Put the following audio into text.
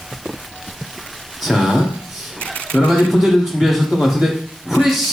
자, 여러 가지 포즈를 준비하셨던 것 같은데 후레쉬.